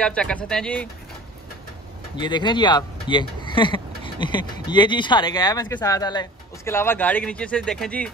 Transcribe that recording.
आप चेक कर सकते हैं जी, ये देख रहे हैं जी आप, ये जी इशारे गया है मैं इसके साथ वाले। उसके अलावा गाड़ी के नीचे से देखें जी।